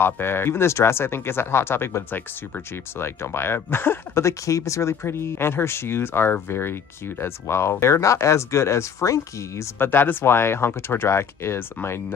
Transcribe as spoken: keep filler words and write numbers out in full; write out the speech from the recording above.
Topic. Even this dress I think is at Hot Topic, but it's like super cheap, so like don't buy it. But the cape is really pretty and her shoes are very cute as well. They're not as good as Frankie's, but that is why Honkator Drac is my